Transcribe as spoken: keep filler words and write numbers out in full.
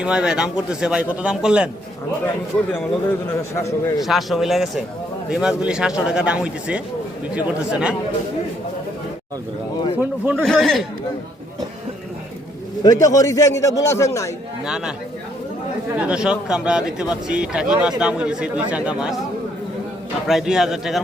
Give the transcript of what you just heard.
ভাই দাম করতেছে ভাই, কত দাম করলেন? সাতশো মিলে গেছে। এই মাছগুলি সাতশো টাকা দাম হইতেছে, বিক্রি করতেছে না। এইটা করিছে, এটা বলাছেন নাই। না না। প্রিয় দর্শক, আমরা দেখতে পাচ্ছি টাকি মাছ দাম হইতেছে, দুই চাঙ্গা মাছ প্রায় দুই হাজার টাকার।